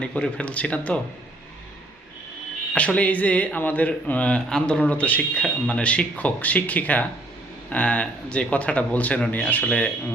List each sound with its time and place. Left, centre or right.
0.0 s speech: centre
2.7 s speech: left